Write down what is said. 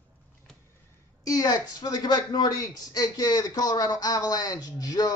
EX for the Quebec Nordiques, aka the Colorado Avalanche, Joe.